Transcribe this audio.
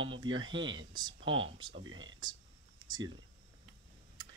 Of your hands, palms of your hands. Excuse me.